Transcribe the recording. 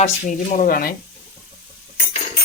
Kashmiri മുളകാണേ.